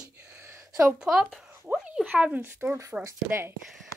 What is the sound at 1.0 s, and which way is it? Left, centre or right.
Speech, centre.